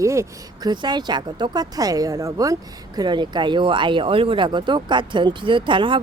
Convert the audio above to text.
그 사이즈하고 똑같아요, 여러분. 그러니까 요 아이 얼굴하고 똑같은 비슷한 화분.